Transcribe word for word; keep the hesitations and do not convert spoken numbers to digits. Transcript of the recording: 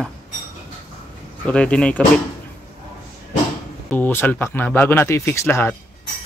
So ready na ikabit. To salpak na. Bago natin i-fix lahat,